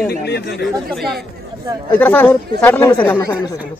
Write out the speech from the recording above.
इधर साइड में से।